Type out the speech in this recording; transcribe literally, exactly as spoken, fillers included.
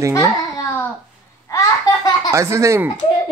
선생님? 아, 선생님.